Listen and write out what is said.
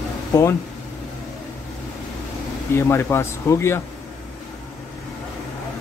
Pawn ये हमारे पास हो गया।